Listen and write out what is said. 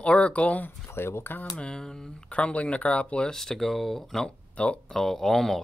Oracle, playable common. Crumbling Necropolis to go. No, oh,